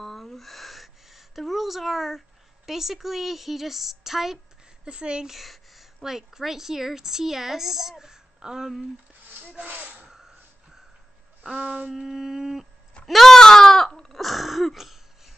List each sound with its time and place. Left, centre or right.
0.0 s a sound: centre
4.8 s speech: right
5.3 s a woman's voice: centre
9.6 s speech: right
10.0 s a sound: centre
11.4 s a woman's voice: centre
11.9 s a woman's voice: centre
13.0 s sheep: centre